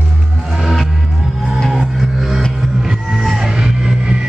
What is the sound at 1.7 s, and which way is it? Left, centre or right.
Music, centre.